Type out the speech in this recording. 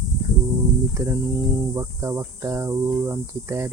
तो मित्रांनो, बघता बघता हळूहळू आमची तयारी.